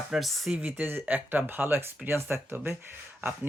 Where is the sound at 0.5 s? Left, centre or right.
Right.